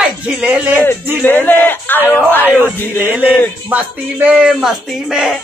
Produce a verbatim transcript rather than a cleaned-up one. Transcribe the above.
झिलेले झिलेले आयो आयो झिलेले, मस्ती में मस्ती में।